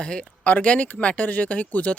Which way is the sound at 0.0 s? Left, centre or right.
Left.